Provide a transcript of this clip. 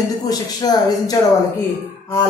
ఎందుకు శిక్ష విధించాడో వాళ్ళకి ఆ.